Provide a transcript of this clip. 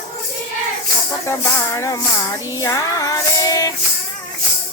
કપટ બાણ મારિયા રે.